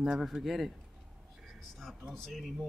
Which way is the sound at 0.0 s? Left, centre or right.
Centre.